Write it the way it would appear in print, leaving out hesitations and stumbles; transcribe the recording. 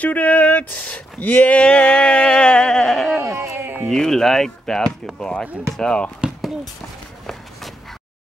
Shoot it! Yeah! You like basketball, I can tell.